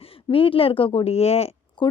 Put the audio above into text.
வீட்டில் இருக்கக்கூடிய.